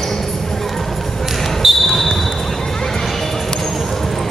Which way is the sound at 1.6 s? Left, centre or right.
Centre.